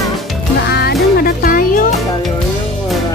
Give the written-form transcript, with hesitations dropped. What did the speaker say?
Nggak ada tayo.